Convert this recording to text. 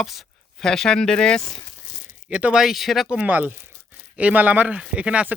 Fashion dress, এ তো ভাই সেরকম মাল। এই মাল আমার এখানে আছে।